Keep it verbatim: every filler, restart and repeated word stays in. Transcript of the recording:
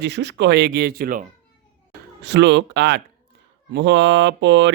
শুষ্ক হয়ে গিয়েছিল। শ্লোক আট। মোহ।